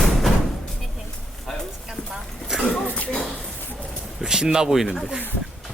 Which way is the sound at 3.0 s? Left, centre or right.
Left.